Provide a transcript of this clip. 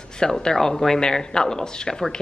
So they're all going there. Not little, she's got 4 kids.